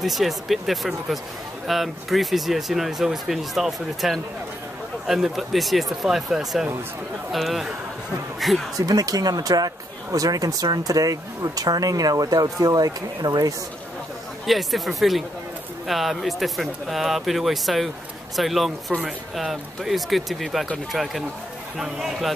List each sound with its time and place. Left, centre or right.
0.0 s speech: centre
8.7 s speech: right
14.4 s speech: centre